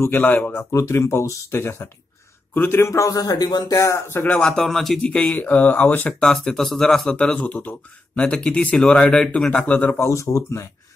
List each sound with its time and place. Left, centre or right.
0.1 s speech: left
0.7 s speech: left
2.7 s speech: left
3.7 s speech: left
4.3 s speech: centre
5.0 s speech: centre
6.1 s speech: centre
9.9 s speech: left